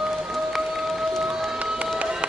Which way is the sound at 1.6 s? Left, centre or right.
Right.